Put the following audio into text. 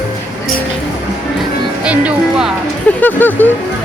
เอ็นดูอ่ะ